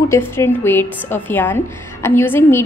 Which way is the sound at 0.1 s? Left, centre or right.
Centre.